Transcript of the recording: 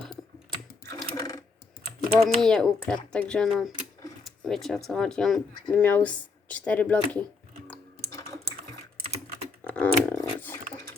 Bo mi je ukradł, także no. Wiecie, o co chodzi. On by miał z cztery bloki. Ale wiecie.